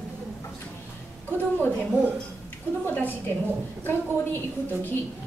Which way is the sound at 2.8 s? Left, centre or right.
Left.